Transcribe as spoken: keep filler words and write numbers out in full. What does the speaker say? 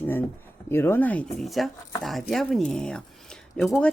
이런 아이들이죠. 나비화분이에요. 요거.